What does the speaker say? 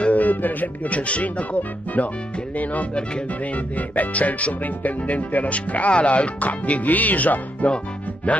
Per esempio c'è il sindaco, no, che lì no perché vende, beh, c'è il sovrintendente alla Scala, il cap di Ghisa, no,